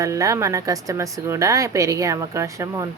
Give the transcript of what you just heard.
వల్ల మన కస్టమర్స్ కూడా పెరిగే అవకాశం.